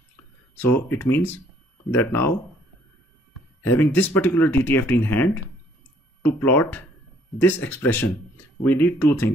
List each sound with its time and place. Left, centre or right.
0.6 s speech: left
3.7 s speech: left
6.4 s speech: left